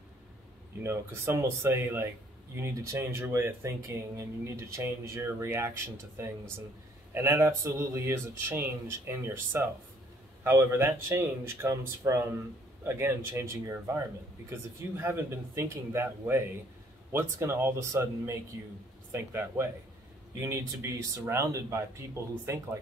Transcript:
Because some will say, like, you need to change your way of thinking and you need to change your reaction to things. And that absolutely is a change in yourself. However, that change comes from, again, changing your environment. Because if you haven't been thinking that way, what's going to all of a sudden make you think that way? You need to be surrounded by people who think like